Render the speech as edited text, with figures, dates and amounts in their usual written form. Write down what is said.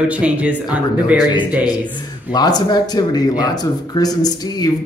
Changes on the various days. Lots of activity, lots of Chris and Steve.